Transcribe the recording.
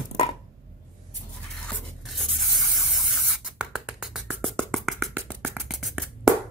(no speech)